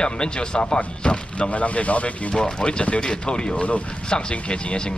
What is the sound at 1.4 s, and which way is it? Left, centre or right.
Speech, left.